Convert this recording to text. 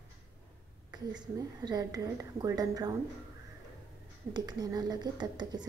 कि इसमें red red golden brown दिखने ना लगे तब तक इसे।